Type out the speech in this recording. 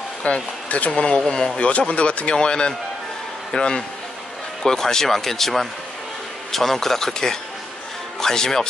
그냥 대충 보는 거고, 뭐 여자분들 같은 경우에는 이런 거에 관심이 많겠지만 저는 그닥 그렇게 관심이 없.